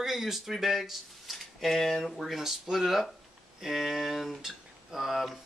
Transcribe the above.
We're going to use 3 bags, and we're going to split it up, and